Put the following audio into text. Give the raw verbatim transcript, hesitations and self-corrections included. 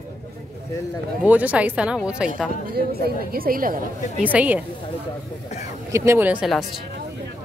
वो जो साइज़ था ना वो सही था। मुझे वो सही, ये सही लग रहा है। ये सही है। कितने बोले इसने लास्ट?